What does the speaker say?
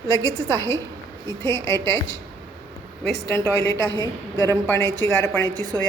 लगेचच आहे इथे attach western toilet आहे. गरम पाण्याची, गार पाण्याची सोय.